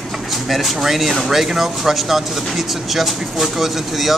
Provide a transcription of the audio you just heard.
Some Mediterranean oregano crushed onto the pizza just before it goes into the oven.